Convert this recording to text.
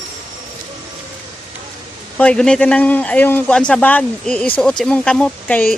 Hoy, gunitin ng yung kuan sa bag, iisuot sa imong kamot kay.